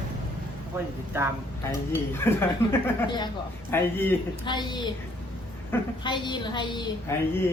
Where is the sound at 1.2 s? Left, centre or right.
Centre.